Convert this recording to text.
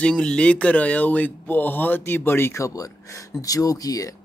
सिंह लेकर आया हूँ एक बहुत ही बड़ी खबर, जो कि है।